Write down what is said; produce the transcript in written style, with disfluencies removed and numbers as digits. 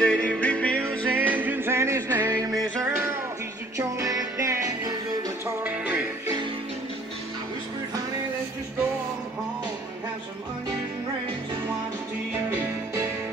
Said he rebuilds engines and his name is Earl. He's the Charlie Daniels of the torque wrench. I whispered, honey, let's just go on home and have some onion rings and watch TV.